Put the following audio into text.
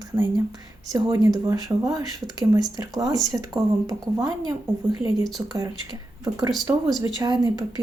Натхненням. Сьогодні до вашої уваги швидкий майстер-клас із святковим пакуванням у вигляді цукерочки. Використовую звичайний папір.